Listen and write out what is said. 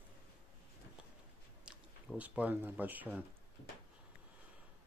Двуспальная большая.